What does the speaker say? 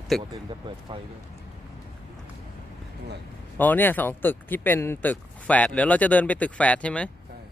ตึก ปกติมันจะเปิดไฟด้วย ข้างหลัง อ๋อเนี่ยสองตึกที่เป็นตึกแฝดเดี๋ยวเราจะเดินไปตึกแฝดใช่ไหม ใช่